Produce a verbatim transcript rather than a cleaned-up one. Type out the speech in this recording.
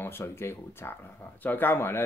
個稅基好窄啦嚇，再加埋咧。